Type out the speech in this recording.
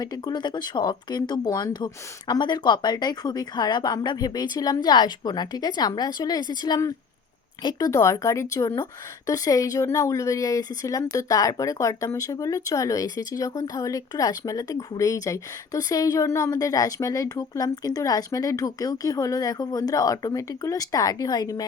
অটোমেটিকগুলো দেখো সব কিন্তু বন্ধ। আমাদের কপালটাই খুবই খারাপ। আমরা ভেবেইছিলাম যে আসবো না, ঠিক আছে? আমরা আসলে এসেছিলাম একটু দরকারের জন্য, তো সেই জন্য উলুবেড়িয়ায় এসেছিলাম। তো তারপরে কর্তামশাই বললো চলো এসেছি যখন তাহলে একটু রাসমেলাতে ঘুরেই যাই। তো সেই জন্য আমাদের রাসমেলায় ঢুকলাম। কিন্তু রাসমেলায় ঢুকেও কি হলো দেখো বন্ধুরা, অটোমেটিকগুলো স্টার্টই হয়নি।